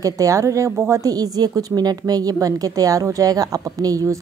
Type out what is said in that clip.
के तैयार हो जाएगा। बहुत ही ईजी है, कुछ मिनट में ये बन के तैयार हो जाएगा। आप अपने यूज़।